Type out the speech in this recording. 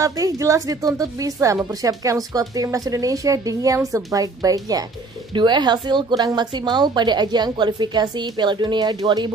Pelatih jelas dituntut bisa mempersiapkan skuad timnas Indonesia dengan sebaik-baiknya. Dua hasil kurang maksimal pada ajang kualifikasi Piala Dunia 2000.